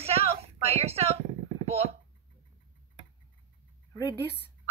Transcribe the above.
By yourself. Read this.